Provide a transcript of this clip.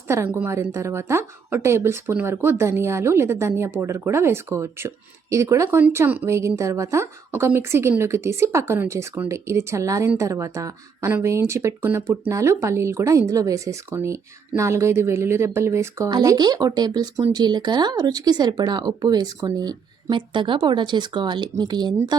రంగు మారిన తర్వాత ఒక టేబుల్ స్పూన్ వరకు ధనియాలు లేదా ధనియా పౌడర్ కూడా వేసుకోవచ్చు. ఇది కూడా కొంచెం వేగిన తర్వాత ఒక మిక్సీ గిన్నెలోకి తీసి పక్కన ఉంచేసుకోండి. ఇది చల్లారిన తర్వాత మనం వేయించి పెట్టుకున్న పుట్నాలు, పల్లీలు కూడా ఇందులో వేసేసుకొని 4-5 వెల్లుల్లి రెబ్బలు వేసుకోవాలి. అలాగే ఓ టేబుల్ స్పూన్ జీలకర్ర, రుచికి సరిపడా ఉప్పు వేసుకొని మెత్తగా పౌడర్ చేసుకోవాలి. మీకు ఎంత